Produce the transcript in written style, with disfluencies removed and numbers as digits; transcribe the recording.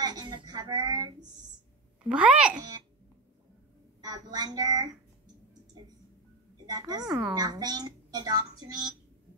In the cupboards. What? And a blender. That does nothing. Adopt me.